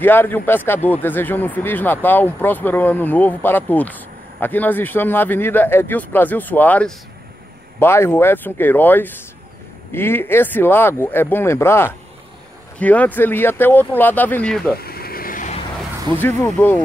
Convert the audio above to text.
Diário de um Pescador, desejando um Feliz Natal, um próspero ano novo para todos. Aqui nós estamos na Avenida Edilson Brasil Soares, bairro Edson Queiroz. E esse lago, é bom lembrar que antes ele ia até o outro lado da avenida. Inclusive o